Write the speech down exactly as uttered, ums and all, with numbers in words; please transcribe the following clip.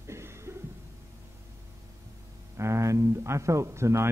And I felt tonight.